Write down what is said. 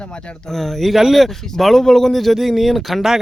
ಮಾತಾಡ್ತಾರ. ಈಗ ಅಲ್ಲಿ ಬಾಳು ಬೆಳಗುಂದಿ ಜೊತೆಗೆ ನೀನು ಕಂಡಾಗ.